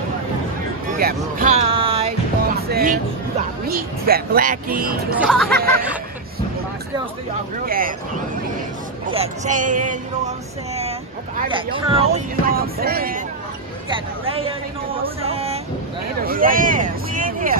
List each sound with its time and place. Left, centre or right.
0.9 s speech: right
2.5 s music: right
3.6 s speech: right
5.2 s speech: centre
7.6 s speech: right
9.0 s speech: centre
13.8 s speech: centre